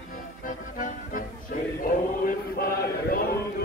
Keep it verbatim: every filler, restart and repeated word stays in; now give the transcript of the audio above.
Sei